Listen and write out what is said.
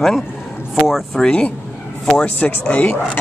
43468.